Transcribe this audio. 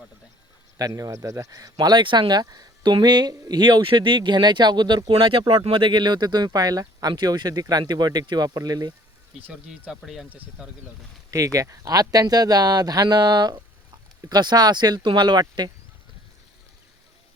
वाटत आहे. धन्यवाद दादा. मला एक सांगा, तुम्ही ही औषधी घेण्याच्या अगोदर कोणाच्या प्लॉटमध्ये गेले होते तुम्ही पाहायला आमची औषधी क्रांती बायोटेकची वापरलेली? किशोरजी चापडे यांच्या शेतावर गेलो होतो. ठीक आहे. आज त्यांचा धान कसा असेल तुम्हाला वाटते?